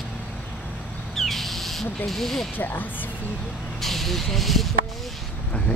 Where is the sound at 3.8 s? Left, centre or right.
Centre.